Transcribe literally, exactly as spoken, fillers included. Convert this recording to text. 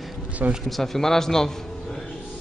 Só vamos começar a filmar às nove.